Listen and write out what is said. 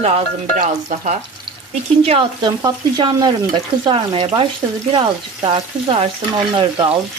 Lazım biraz daha. İkinci attığım patlıcanlarım da kızarmaya başladı. Birazcık daha kızarsın, onları da alacağım.